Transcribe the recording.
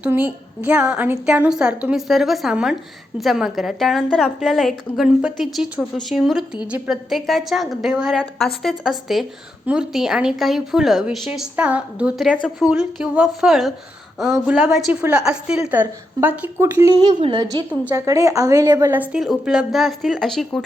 तुम्ही घ्या आणि त्यानुसार तुम्ही सर्व सामान जमा करा. त्यानंतर आपल्याला एक गणपतीची छोटीशी मूर्ती, जी प्रत्येकाच्या देव्हाऱ्यात असतेच असते मूर्ती, आणि काही फुलं, विशेषतः धोत्र्याचं फूल किंवा फळ, गुलाबाची फुलं असतील तर, बाकी कुठलीही फुलं जी तुमच्याकडे अवेलेबल असतील, उपलब्ध असतील अशी.